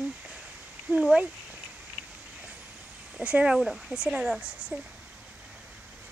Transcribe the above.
Guay. Escena 1, escena 2, escena.